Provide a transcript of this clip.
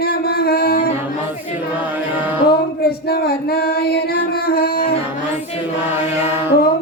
నమః. నమః శివాయ. ఓం కృష్ణవర్ణాయ నమః. నమః శివాయ. ఓం.